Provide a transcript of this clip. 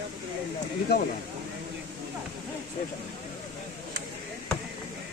लिखा बोला।